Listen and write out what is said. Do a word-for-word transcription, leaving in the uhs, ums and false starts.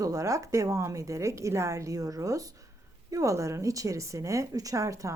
Olarak devam ederek ilerliyoruz. Yuvaların içerisine üçer tane.